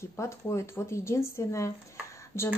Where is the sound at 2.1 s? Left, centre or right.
Left.